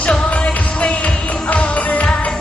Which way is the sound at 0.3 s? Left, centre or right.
Left.